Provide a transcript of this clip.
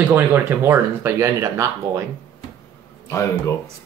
Going to go to Tim Hortons, but you ended up not going. I didn't go.